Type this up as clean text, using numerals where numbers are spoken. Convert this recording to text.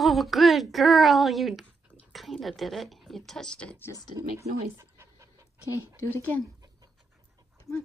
Oh, good girl. You kind of did it. You touched it, just didn't make noise. Okay, do it again. Come on.